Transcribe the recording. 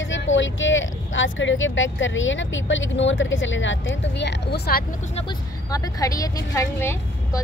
जैसे पोल के पास खड़े होकर बैक कर रही है ना, पीपल इग्नोर करके चले जाते हैं, तो वो साथ में कुछ ना कुछ वहाँ पे खड़ी है इतनी ठंड में।